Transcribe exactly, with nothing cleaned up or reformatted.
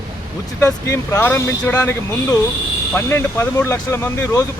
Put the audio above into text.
ఉచిత స్కీమ్ ప్రారంభించడానికి ముందు పన్నెండు పదమూడు లక్షల మంది రోజు.